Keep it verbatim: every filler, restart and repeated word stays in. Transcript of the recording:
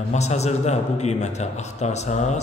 Masazırda bu qiymətə axtarsaz,